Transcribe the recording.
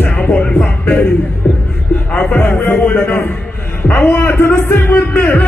Can't put the pop belly. I vibe we are holding on. I want you to sing with me.